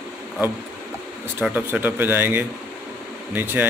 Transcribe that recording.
अब startup setup पे जाएंगे, नीचे।